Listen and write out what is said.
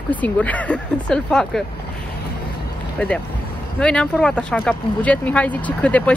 Singur să-l facă. Vedem. Noi ne-am format așa în cap un buget. Mihai zice că depășim.